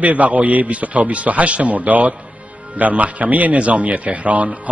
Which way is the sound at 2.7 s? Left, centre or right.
Right.